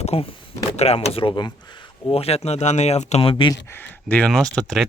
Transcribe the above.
Окремо зробимо огляд на даний автомобіль. 93.